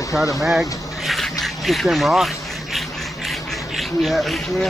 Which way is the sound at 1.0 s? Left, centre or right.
Centre.